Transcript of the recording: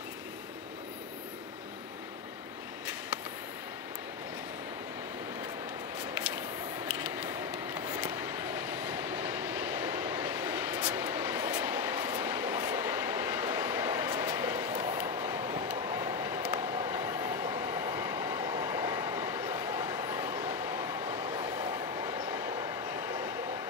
(no speech)